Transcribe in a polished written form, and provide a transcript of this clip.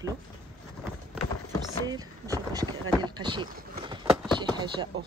تفصيل نشوف واش غادي نلقى شي حاجة.